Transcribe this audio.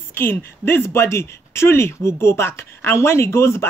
Skin, this body truly will go back. And when it goes back,